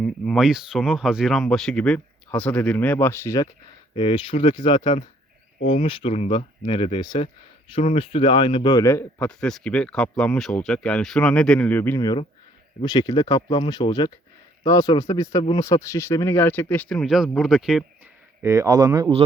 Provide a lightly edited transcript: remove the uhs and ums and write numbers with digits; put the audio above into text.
Mayıs sonu Haziran başı gibi hasat edilmeye başlayacak. Şuradaki zaten olmuş durumda neredeyse. Şunun üstü de aynı böyle patates gibi kaplanmış olacak. Yani şuna ne deniliyor bilmiyorum. Bu şekilde kaplanmış olacak. Daha sonrasında biz tabii bunu satış işlemini gerçekleştirmeyeceğiz. Buradaki alanı uzatacağız.